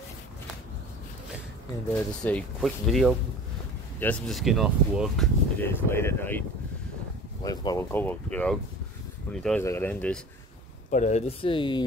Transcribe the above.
And just a quick video. Yes, I'm just getting off work. It is late at night. Waiting for my one coworker to get out. When he does, I gotta end this. But this is a